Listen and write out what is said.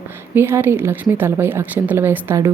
విహారీ లక్ష్మి తలపై అక్షింతలు వేస్తాడు.